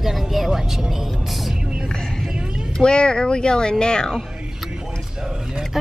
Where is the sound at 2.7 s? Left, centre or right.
Left.